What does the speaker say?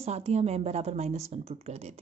साथ ही हम m बराबर -1 पुट कर देते हैं।